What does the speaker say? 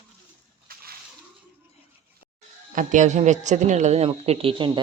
അത്യാവശ്യം വെച്ചതിനുള്ളത് നമുക്ക് കിട്ടിയിട്ടുണ്ട്.